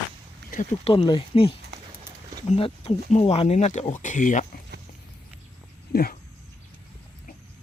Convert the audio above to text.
แทบทุกต้นเลยนี่ มันน่าเมื่อวานนี้น่าจะโอเคอะ เนี่ย